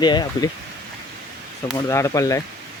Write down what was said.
आहे आपली. समोर झाड पडलं आहे.